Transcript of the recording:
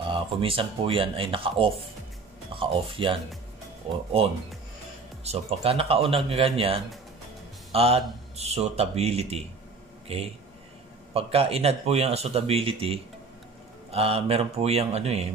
Kuminsan po yan ay naka-off. Naka-off yan o on. So pagka naka-on na ganyan, add suitability. Okay? Pagka in-add po yung suitability, meron po yung ano eh,